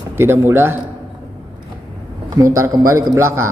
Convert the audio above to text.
Tidak mudah mutar kembali ke belakang.